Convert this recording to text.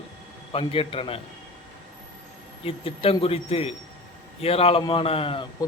பங்கேற்றன. இத்திட்டம் குறித்து ஏராளமான.